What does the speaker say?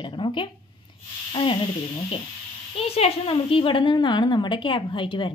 എടുക്കണം. ഓക്കെ, അങ്ങനെയാണ് എടുത്തിരിക്കുന്നത്. ഓക്കെ, ഇതിന് ശേഷം നമുക്ക് ഇവിടെ നിന്നാണ് നമ്മുടെ ക്യാപ് ഹൈറ്റ് വരുന്നത്.